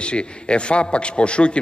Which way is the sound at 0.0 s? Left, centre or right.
Left.